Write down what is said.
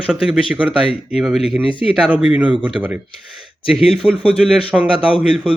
সব থেকে বেশি করে, তাই এইভাবে লিখে নিয়েছি। এটা আরও বিভিন্নভাবে করতে পারে যে হিলফুল ফুজুলের সংজ্ঞা দাও, হিলফুল।